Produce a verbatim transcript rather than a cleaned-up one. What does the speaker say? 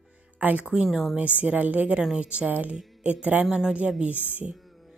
al cui nome si rallegrano i cieli e tremano gli abissi.